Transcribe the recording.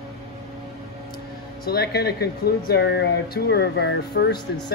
So that kind of concludes our tour of our first and